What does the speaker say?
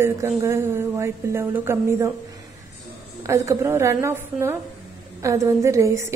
இருக்காங்க வாய்ப்பு இல்லை, அவ்வளோ கம்மி தான். அதுக்கப்புறம் ரன் ஆஃப்னா அது வந்து ரேஸ்.